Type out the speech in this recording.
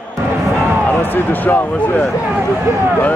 I don't see Deshaun. Where's he at?